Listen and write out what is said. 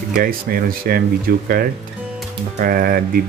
Guys, mayroon siyang video card. Naka